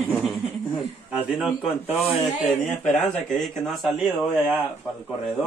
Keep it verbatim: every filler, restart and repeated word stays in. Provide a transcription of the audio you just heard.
Así nos contó este, Niña Esperanza, que dice que no ha salido hoy allá para el corredor.